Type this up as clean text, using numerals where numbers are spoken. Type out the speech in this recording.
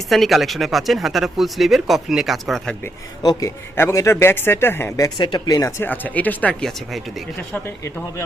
পাকিস্তানি কালেকশনে পাচ্ছেন, হাতাটা ফুল স্লিভের কফলিনে কাজ করা থাকবে। ওকে, এবং এটার ব্যাক সাইডটা, হ্যাঁ ব্যাক সাইডটা প্লেন আছে। আচ্ছা, এটার সাথে আর কি আছে ভাই একটু দেখি। এটার সাথে এটা হবে।